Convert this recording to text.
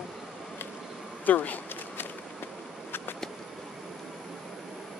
3.